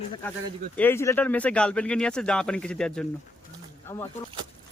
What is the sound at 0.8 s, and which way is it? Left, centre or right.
Speech, centre.